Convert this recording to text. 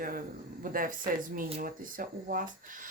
Буде все змінюватися у вас.